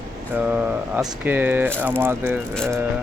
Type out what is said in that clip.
তো আজকে আমাদের।